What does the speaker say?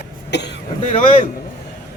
25.